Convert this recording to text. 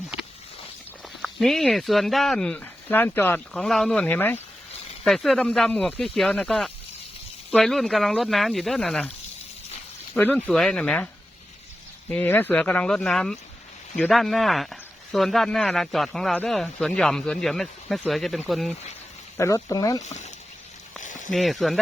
นี่ส่วนด้านลานจอดของเรานวลเห็นไหม ใส่เสื้อดำๆหมวกเขียวๆนะก็ วัยรุ่นกำลังรดน้ำอยู่เด้อน่ะนะ วัยรุ่นสวยนะแหม นี่แม่สวยกำลังรดน้ำ อยู่ด้านหน้าโซนด้านหน้าลานจอดของเราเด้อสวนหย่อมสวนหย่อมแม่สวยจะเป็นคน ไปรดตรงนั้น นี่ส่วน